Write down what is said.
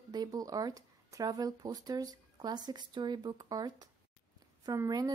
Label art, travel posters, classic storybook art. From.